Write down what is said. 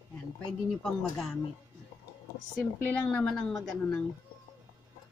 Yan, pwede nyo pang magamit. Simple lang naman ang mag-ano ng